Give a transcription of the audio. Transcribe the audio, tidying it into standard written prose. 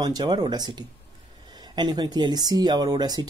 Launch our Audacity, and you can clearly see our Audacity.